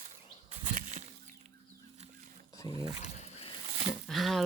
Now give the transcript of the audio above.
See.